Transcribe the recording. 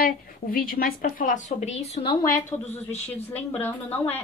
O vídeo mais pra falar sobre isso, não é todos os vestidos, lembrando, não é.